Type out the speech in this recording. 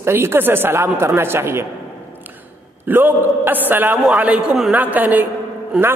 तरीके से सलाम करना चाहिए। लोग अस्सलामु अलैकुम ना